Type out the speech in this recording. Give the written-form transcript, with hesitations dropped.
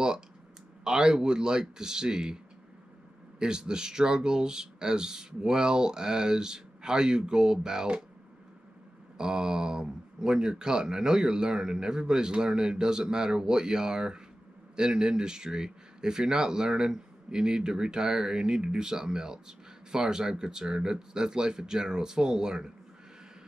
What I would like to see is the struggles as well as how you go about when you're cutting. I know you're learning. Everybody's learning. It doesn't matter what you are in an industry. If you're not learning, you need to retire or you need to do something else. As far as I'm concerned, that's life in general. It's full of learning.